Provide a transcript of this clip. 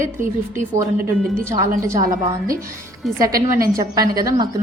350, 400 ఉండింది. చాలా అంటే చాలా బాగుంది. ఈ సెకండ్ వన్ నేను చెప్పాను కదా, మాకు.